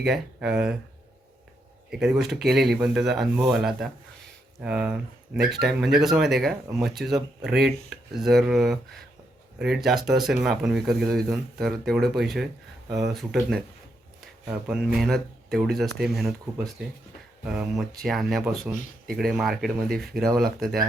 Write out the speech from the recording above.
ठीक आहे, एखादी गोष्ट केलेली पण त्याचा अनुभव आला आता. नेक्स्ट टाईम म्हणजे कसं माहिती आहे का, मच्छीचा रेट जर रेट जास्त असेल ना, आपण विकत घेतो तिथून, तर तेवढे पैसे सुटत नाहीत. पण मेहनत तेवढीच असते, मेहनत खूप असते. मच्छी आणण्यापासून तिकडे मार्केटमध्ये फिरावं लागतं त्या.